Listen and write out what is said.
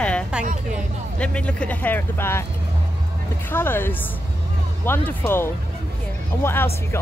Thank you. Let me look at the hair at the back. The colours, wonderful. Thank you. And what else you got?